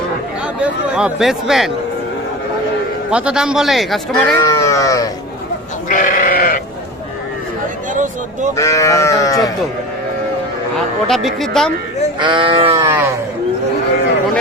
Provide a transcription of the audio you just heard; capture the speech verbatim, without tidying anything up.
ও, বেচবেন। কত দাম বলে কাস্টমারে? সাড়ে তেরো, চোদ্দ। আর ওটা বিক্রির দাম?